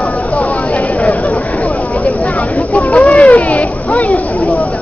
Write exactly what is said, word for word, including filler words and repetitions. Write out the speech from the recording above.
かわいい。